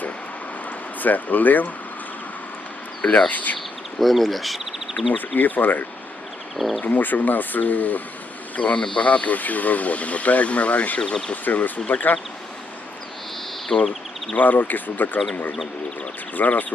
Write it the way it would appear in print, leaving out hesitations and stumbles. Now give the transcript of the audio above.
Це лин, лящ. Лин і лящ. Тому що і форель. Тому що в нас того небагато, всі розводимо. Так як ми раніше запустили судака, то 2 роки судака не можна було брати. Зараз.